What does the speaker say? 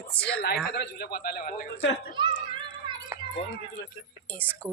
School.